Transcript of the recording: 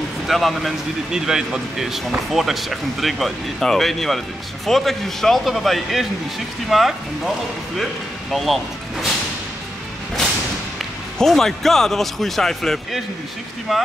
Vertel aan de mensen die dit niet weten wat het is, want een vortex is echt een trick, je weet niet wat het is. Een vortex is een salto waarbij je eerst een 360 maakt en dan op een flip, dan landt. Oh my god, dat was een goede sideflip. Eerst een 360 maakt.